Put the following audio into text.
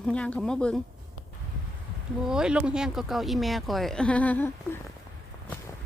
ย่างเขามาเบิง โอ้ยลงแห้งก็เก่าอีแม่ข่อย